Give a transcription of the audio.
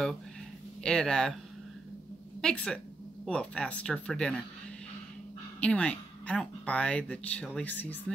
It makes it a little faster for dinner. Anyway, I don't buy the chili seasoning.